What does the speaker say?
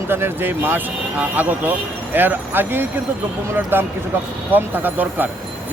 রমজানের যে মাস আগত, এর আগেই কিন্তু দ্রব্যমূল্যের দাম কিছুটা কম থাকা দরকার।